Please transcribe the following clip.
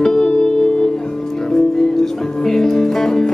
Just.